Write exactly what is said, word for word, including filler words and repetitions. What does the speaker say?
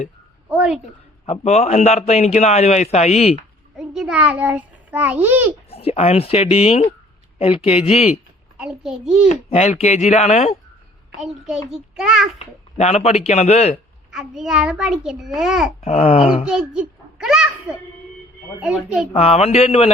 Old. അപ്പോൾ എന്താ അർത്ഥം? എനിക്ക് നാല് വയസ്സായി. എനിക്ക് നാല് വയസ്സായി. I am studying L K G. L K G. ഞാൻ L K ജിയിലാണ്. L K G class. ലാണ് പഠിക്കണത്. അതിലാണ് പഠിക്കുന്നത്. ആ. L K G class, L K G. ആ, വണ്ടി വരുന്നു.